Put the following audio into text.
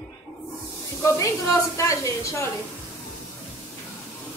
Ficou bem grosso, tá, gente? Olha.